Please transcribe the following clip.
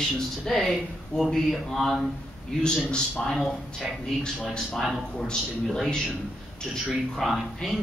Today will be on using spinal techniques like spinal cord stimulation to treat chronic pain.